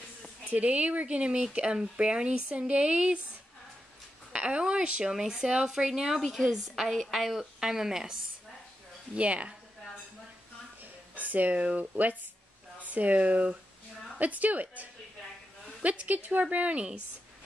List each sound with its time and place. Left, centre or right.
0.5 s speech: right
4.3 s a woman's voice: right; by 8.2 s centre
9.1 s speech: right
10.8 s a sound: right
12.8 s a woman's voice: right